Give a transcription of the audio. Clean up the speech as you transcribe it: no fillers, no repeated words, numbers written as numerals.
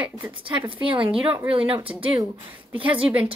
Type of feeling you don't really know what to do because you've been